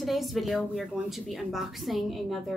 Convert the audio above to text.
Today's video, we are going to be unboxing another